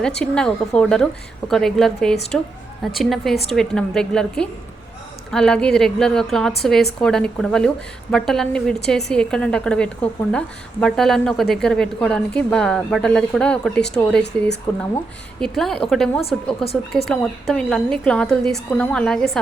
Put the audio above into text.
చిన్నగా ఒక పౌడరు, ఒక రెగ్యులర్ పేస్టు, చిన్న పేస్ట్ పెట్టినాం రెగ్యులర్కి. అలాగే ఇది రెగ్యులర్గా క్లాత్స్ వేసుకోవడానికి కూడా, వాళ్ళు బట్టలన్నీ విడిచేసి ఎక్కడంటే అక్కడ పెట్టుకోకుండా బట్టలన్నీ ఒక దగ్గర పెట్టుకోవడానికి బట్టలది కూడా ఒకటి స్టోరేజ్ తీసుకున్నాము. ఇట్లా ఒకటేమో ఒక సూట్ కేసులో మొత్తం ఇట్లా అన్ని క్లాతులు తీసుకున్నాము. అలాగే.